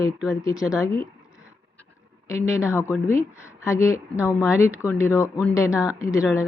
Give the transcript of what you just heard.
ಇಟ್ಟು ಅದಕ್ಕೆ ಚೆನ್ನಾಗಿ ಎಣ್ಣೆನ ಹಾಕ್ಕೊಂಡ್ವಿ. ಹಾಗೆ ನಾವು ಮಾಡಿಟ್ಕೊಂಡಿರೋ ಉಂಡೆನ ಇದರೊಳಗೆ.